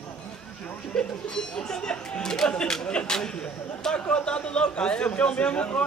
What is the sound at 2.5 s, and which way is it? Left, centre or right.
Speech, left.